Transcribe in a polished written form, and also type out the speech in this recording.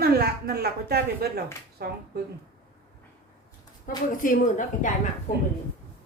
นั่นละนั่นละก็จ่ายไปเบิดแล้วสองปึง ก็เพิ่ง40,000แล้วกระจายมาครบเลย